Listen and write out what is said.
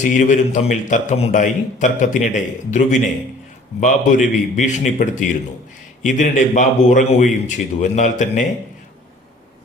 ഇരുവരും തമ്മിൽ തർക്കമുണ്ടായി. തർക്കത്തിനിടെ ധ്രുവിനെ ബാബു രവി ഭീഷണിപ്പെടുത്തിയിരുന്നു. ഇതിനിടെ ബാബു ഉറങ്ങുകയും ചെയ്തു. എന്നാൽ തന്നെ.